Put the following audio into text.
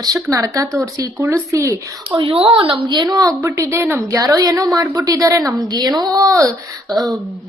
ವರ್ಷಕ್ಕೆ ನರಕ ತೋರಿಸಿ ಕುಳಿಸಿ, ಅಯ್ಯೋ ನಮ್ಗೇನೋ ಆಗ್ಬಿಟ್ಟಿದೆ, ನಮ್ಗೆ ಯಾರೋ ಏನೋ ಮಾಡ್ಬಿಟ್ಟಿದ್ದಾರೆ, ನಮ್ಗೇನೋ.